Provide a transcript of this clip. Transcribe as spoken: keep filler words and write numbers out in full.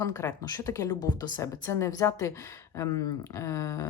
Конкретно, що таке любов до себе? Це не взяти ем, е,